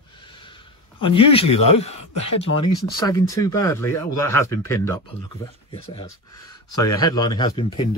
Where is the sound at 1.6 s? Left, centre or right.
Left.